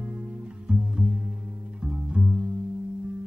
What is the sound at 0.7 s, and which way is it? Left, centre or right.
Music, right.